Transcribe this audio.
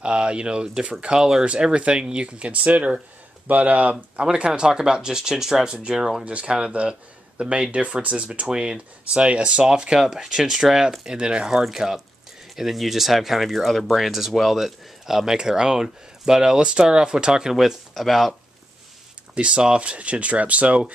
You know, different colors, everything you can consider. But I'm going to kind of talk about just chin straps in general and just kind of the main differences between, say, a soft cup chin strap and then a hard cup. And then you just have kind of your other brands as well that make their own. But let's start off with talking about the soft chin strap. So